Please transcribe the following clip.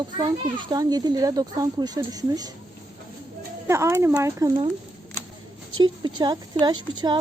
90 kuruştan 7 lira 90 kuruşa düşmüş. Yine aynı markanın çift bıçak, tıraş bıçağı.